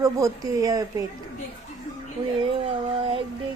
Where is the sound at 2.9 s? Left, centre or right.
Right.